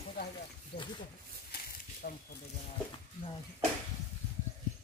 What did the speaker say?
कम खोदे।